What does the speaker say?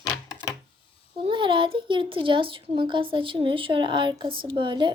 Bunu herhalde yırtacağız çünkü makas açılmıyor. Şöyle arkası böyle.